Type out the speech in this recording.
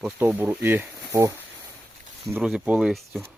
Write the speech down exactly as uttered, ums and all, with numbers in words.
По стовбуру і по, друзі, по листю.